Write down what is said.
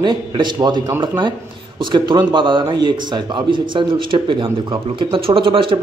Rest बहुत ही कम रखना है। उसके तुरंत बाद आ जाना है ये एक्सरसाइज। अब इस एक्सरसाइज में स्टेप पे ध्यान देखो आप लोग, कितना छोटा छोटा स्टेप।